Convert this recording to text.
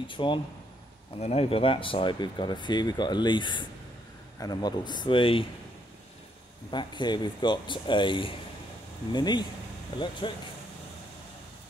E-tron. And then over that side we've got a few. We've got a Leaf and a Model 3. And back here we've got a Mini electric.